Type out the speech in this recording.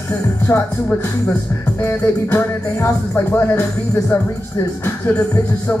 Try to achieve us. Man, they be burning their houses like Butthead and Beavis. I reach this to the bitches so.